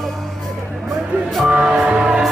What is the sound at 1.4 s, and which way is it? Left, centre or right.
Music, right.